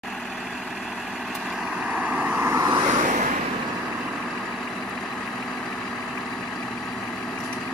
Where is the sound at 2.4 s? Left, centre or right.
Right.